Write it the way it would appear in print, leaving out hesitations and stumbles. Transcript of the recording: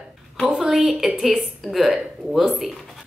Hopefully it tastes good. We'll see.